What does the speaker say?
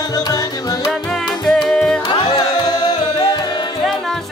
Yanende.